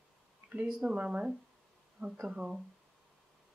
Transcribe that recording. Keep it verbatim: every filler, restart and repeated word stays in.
Blíznu máme hotovou.